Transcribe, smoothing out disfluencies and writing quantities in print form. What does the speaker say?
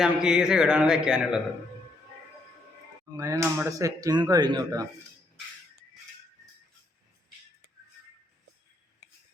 നമുക്ക് ഈ സൈഡാണ് വെക്കാനുള്ളത്. അങ്ങനെ നമ്മുടെ സെറ്റിങ് കഴിഞ്ഞു കേട്ടോ.